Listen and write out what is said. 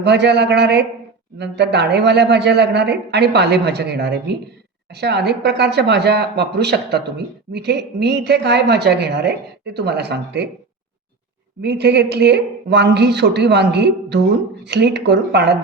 भाज्या लागणार आहेत, नंतर दाणेवाल्या भाज्या लागणार आहेत आणि पालेभाज्या घेणार आहे मी. अशा अनेक प्रकारच्या भाज्या वापरू शकता तुम्ही. मी इथे काय भाज्या घेणार आहे ते तुम्हाला सांगते. मी इथे घेतली आहे वांगी, छोटी वांगी धुवून स्लिट करून पाण्यात.